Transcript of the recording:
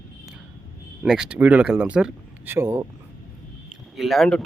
Next వీడియోలోకి వెళ్దాం sir. So ఈ ల్యాండ్.